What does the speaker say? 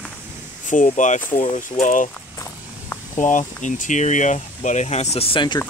4x4 as well. Cloth interior, but it has the center